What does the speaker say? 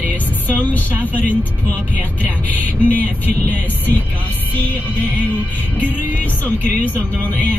Som sjefer rundt på P3 med fyllesyka si, og det er jo grusomt, grusomt når man er.